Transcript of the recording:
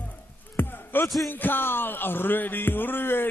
A thing called Ready, Ready.